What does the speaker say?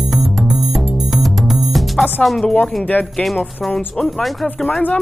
Was haben The Walking Dead, Game of Thrones und Minecraft gemeinsam?